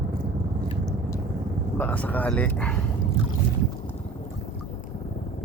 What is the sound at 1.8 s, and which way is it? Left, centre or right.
Speech, centre.